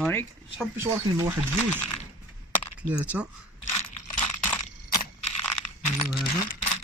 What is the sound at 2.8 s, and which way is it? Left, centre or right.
Speech, centre.